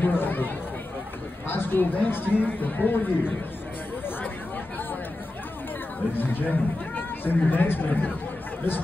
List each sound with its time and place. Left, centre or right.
0.0 s chatter: left
1.5 s speech: left
6.1 s speech: left